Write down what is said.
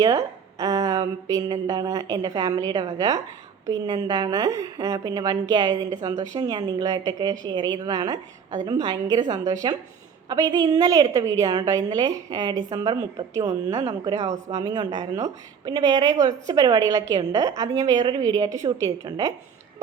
പിന്നെന്താണ്, എന്റെ ഫാമിലിയുടെ വക. പിന്നെന്താണ്, പിന്നെ 1K ആയതിന്റെ സന്തോഷം ഞാൻ നിങ്ങളുമായിട്ടൊക്കെ ഷെയർ ചെയ്തതാണ്. അതിനും ഭയങ്കര സന്തോഷം. അപ്പോൾ ഇത് ഇന്നലെ എടുത്ത വീഡിയോ ആണ് കേട്ടോ. ഇന്നലെ ഡിസംബർ 31 നമുക്കൊരു ഹൗസ് വാമിംഗ് ഉണ്ടായിരുന്നു. പിന്നെ വേറെ കുറച്ച് പരിപാടികളൊക്കെ ഉണ്ട്. അത് ഞാൻ വേറൊരു വീഡിയോ ആയിട്ട് ഷൂട്ട് ചെയ്തിട്ടുണ്ട്.